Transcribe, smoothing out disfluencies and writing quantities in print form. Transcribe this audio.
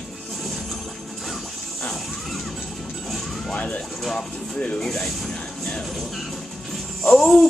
Oh. Why that dropped food, I do not know. Oh!